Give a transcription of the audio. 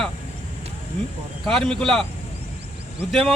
కార్మికుల ఉద్యమం.